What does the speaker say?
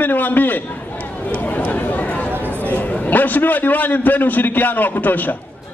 Niwaambie, Mheshimiwa diwani, mpeni ushirikiano wa kutosha.